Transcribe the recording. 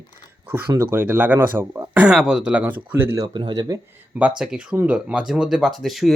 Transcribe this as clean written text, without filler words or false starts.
খুব সুন্দর করে এটা লাগানো আছে, আপাতত লাগানো আছে, খুলে দিলে ওপেন হয়ে যাবে। বাচ্চাকে সুন্দর মাঝে মধ্যে বাচ্চাদের শুয়ে।